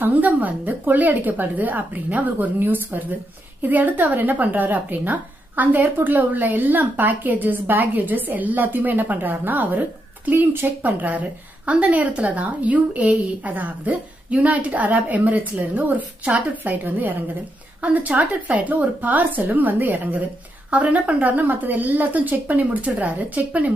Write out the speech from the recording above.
தங்கம் வந்து கொள்ளையடிக்கப்படுது அப்படின்னு அவருக்கு ஒரு நியூஸ் வருது. இதை அடுத்து அவர் என்ன பண்றாரு அப்படின்னா, அந்த ஏர்போர்ட்ல உள்ள எல்லா பேக்கேஜஸ் பேகேஜஸ் எல்லாத்தையுமே என்ன பண்றாருன்னா அவரு கிளீன் செக் பண்றாரு. அந்த நேரத்துல தான் UAE, அதாவது யுனைடெட் அரப் எமிரேட்ஸ்ல இருந்து ஒரு சார்ட்டர்ட் பிளைட் வந்து இறங்குது. அந்த சார்ட்டர்ட் பிளைட்ல ஒரு பார்சலும் வந்து இறங்குது. அவர் என்ன பண்றாருன்னா மத்தது எல்லாத்தையும் செக் பண்ணி முடிச்சிடுறாரு. செக் பண்ணி